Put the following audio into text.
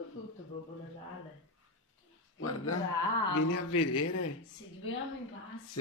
Tutto Babbo Natale. Guarda, Bravo. Vieni a vedere. Seguiamo i passi.